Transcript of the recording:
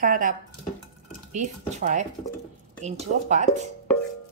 Cut up beef tripe into a pot.